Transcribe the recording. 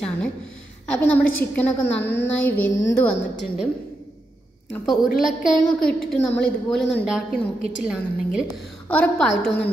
ആണ്. അപ്പോൾ നമ്മുടെ ചിക്കനൊക്കെ നന്നായി വെന്ത് വന്നിട്ടുണ്ട്. അപ്പോൾ ഉരുളക്കിഴങ്ങൊക്കെ ഇട്ടിട്ട് നമ്മൾ ഇതുപോലെ ഒന്നും ഉണ്ടാക്കി നോക്കിയിട്ടില്ല എന്നുണ്ടെങ്കിൽ ഉറപ്പായിട്ടൊന്ന്.